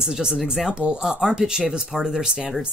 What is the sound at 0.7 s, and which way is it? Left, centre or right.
Speech, right.